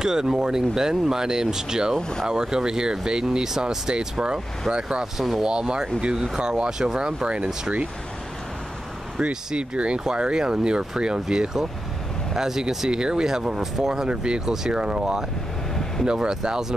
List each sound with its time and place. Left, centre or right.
0.0 s speech: right
2.0 s speech: left
2.2 s speech: right
9.6 s speech: right; by 14.0 s centre
14.0 s speech: right